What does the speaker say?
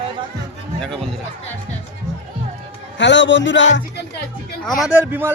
দেখো বন্ধুরা। হ্যালো বন্ধুরা, আমাদের বিমল।